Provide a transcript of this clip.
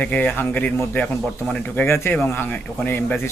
থেকে হাঙ্গেরির মধ্যে এখন বর্তমানে ঢুকে গেছে এবং ওখানে এমবাসি।